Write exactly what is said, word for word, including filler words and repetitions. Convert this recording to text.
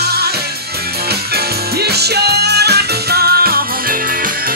You sure like to fall.